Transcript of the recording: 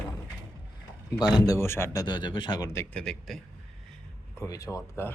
বারান্দায় বসে আড্ডা দেওয়া যাবে সাগর দেখতে দেখতে, খুবই চমৎকার।